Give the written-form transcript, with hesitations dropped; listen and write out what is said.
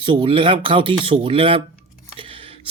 0เลยครับ เข้าที่0เลยครับ